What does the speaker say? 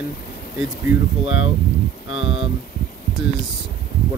It's beautiful out. This is what